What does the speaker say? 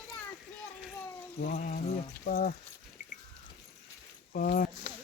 സ്വാമിയപ്പാ.